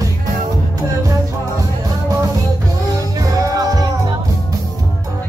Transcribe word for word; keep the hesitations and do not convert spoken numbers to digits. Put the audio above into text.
And that's why I want a good girl.